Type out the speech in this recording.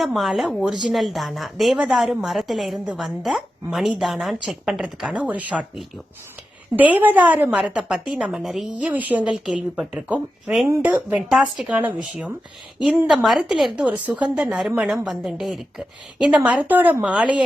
மாலை ஒரிஜினல் தானா, தேவதாரு மரத்துல இருந்து வந்த மணி தானான்னு செக் பண்றதுக்கான ஒரு ஷார்ட் வீடியோ. தேவதாரு மரத்தை பத்தி நம்ம நிறைய விஷயங்கள் கேள்விப்பட்டிருக்கோம். ரெண்டு வெண்டாஸ்டிக்கான விஷயம், இந்த மரத்திலிருந்து ஒரு சுகந்த நறுமணம் வந்துட்டே இருக்கு. இந்த மரத்தோட மாலையை